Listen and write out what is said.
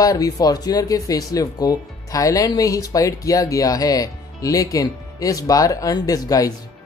बार भी फॉर्च्यूनर के फेसलिफ्ट को थाईलैंड में ही स्पाइड किया गया है, लेकिन इस बार अनडिस्गाइज्ड।